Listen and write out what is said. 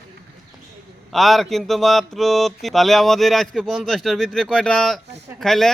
আর কিন্তু মাত্র তাহলে আমাদের আজকে 50টার ভিতরে কয়টা খাইলে?